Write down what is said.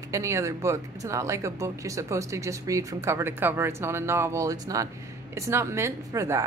any other book. It's not like a book you're supposed to just read from cover to cover. It's not a novel. It's not meant for that.